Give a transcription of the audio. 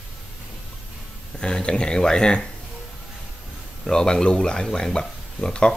Chẳng hạn như vậy ha. Rồi bạn lưu lại, các bạn bật, bạn thoát.